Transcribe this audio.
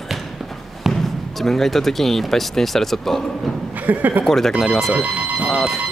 自分がいた時にいっぱい失点したらちょっと心痛くなりますよね。